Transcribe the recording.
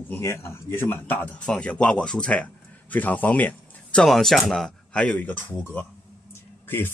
空间啊，也是蛮大的，放一些瓜果蔬菜啊，非常方便。再往下呢，还有一个储物格，可以。